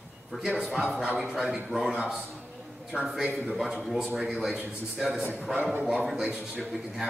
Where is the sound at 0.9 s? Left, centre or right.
Centre.